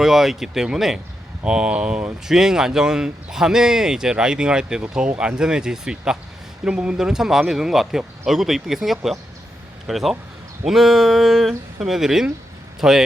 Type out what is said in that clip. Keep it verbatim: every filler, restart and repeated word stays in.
들어가 있기 때문에 어, 주행 안전, 밤에 이제 라이딩을 할 때도 더욱 안전해질 수 있다. 이런 부분들은 참 마음에 드는 것 같아요. 얼굴도 이쁘게 생겼고요. 그래서 오늘 설명드린 저의